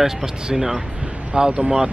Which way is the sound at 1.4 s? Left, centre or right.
Right.